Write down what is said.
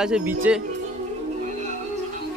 আছে বিচে।